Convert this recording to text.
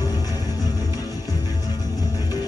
(no speech)